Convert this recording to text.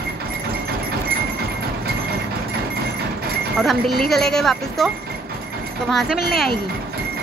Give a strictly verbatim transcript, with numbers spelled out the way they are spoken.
और हम दिल्ली चले गए वापस तो तो वहाँ से मिलने आएगी।